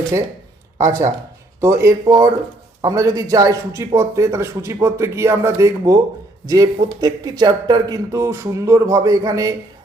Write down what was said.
আচ্ছা, তো এরপর আমরা যদি যাই সূচিপত্রে, তাহলে সূচিপত্রে গিয়ে আমরা দেখব যে প্রত্যেকটি চ্যাপ্টার কিন্তু সুন্দরভাবে এখানে।